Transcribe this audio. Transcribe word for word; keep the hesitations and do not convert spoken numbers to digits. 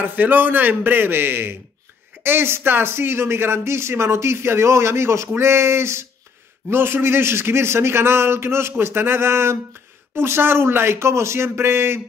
Barcelona en breve. Esta ha sido mi grandísima noticia de hoy, amigos culés. No os olvidéis suscribirse a mi canal, que no os cuesta nada. Pulsar un like como siempre.